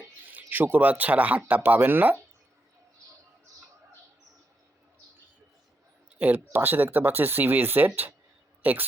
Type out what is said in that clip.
শুক্রবার ছাড়া হাটটা পাবেন না। এর পাশে দেখতে পাচ্ছি CBZ X।